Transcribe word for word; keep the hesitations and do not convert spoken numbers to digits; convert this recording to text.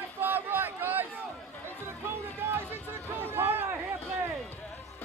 Far right, guys! Into the corner, guys! Into the corner! Corner here, please!